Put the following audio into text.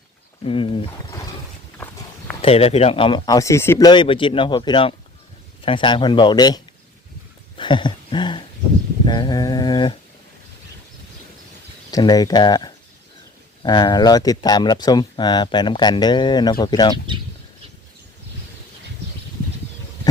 ເທເລີຍພີ່น้อง ເອົາ 40 ເລີຍ ບໍ່ຈິດເນາະ ພໍ່ພີ່ນ້ອງ ทางช่างเพิ่นบอกเด้ ຈັ່ງໃດກະລໍຕິດตามรับชมไปนำกันเด้อเนาะ พ่อพี่น้อง